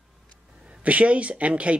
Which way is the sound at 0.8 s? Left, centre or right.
Right.